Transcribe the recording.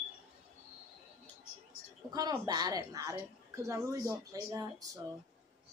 I'm kind of bad at Madden because I really don't play that, so.